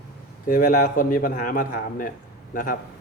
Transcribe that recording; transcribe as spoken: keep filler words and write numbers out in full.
คือเวลาคนมีปัญหามาถามเนี่ยนะครับ